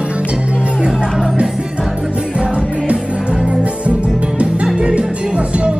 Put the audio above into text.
Eu tava precisando de alguém assim, aquele cantinho gostoso.